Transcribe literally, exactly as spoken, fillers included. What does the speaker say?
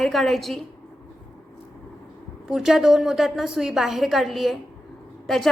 काढायची. पुढच्या दोन मोत्यातनं सुई बाहेर काढली आहे. त्याच्या.